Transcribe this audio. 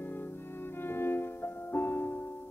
(no speech)